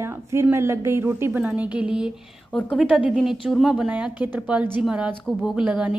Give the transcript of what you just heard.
फिर मैं लग गई रोटी बनाने के लिए और कविता दीदी ने चूरमा बनाया खेत्रपाल जी महाराज को भोग लगाने।